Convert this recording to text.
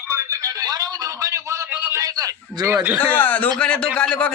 જો જો. તો દુકાને તું કાલે કોક.